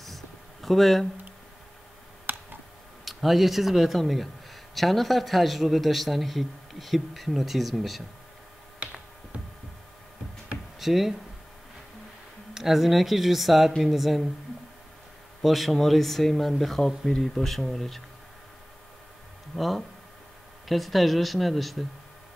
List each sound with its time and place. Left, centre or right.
0.0 s a sound: centre
2.2 s tick: right
3.1 s a man's voice: centre
8.7 s finger snapping: right
10.8 s speech: centre
12.5 s a man's voice: centre
15.4 s a man's voice: centre
19.5 s a man's voice: centre